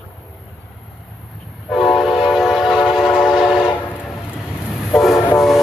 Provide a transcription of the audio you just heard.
(no speech)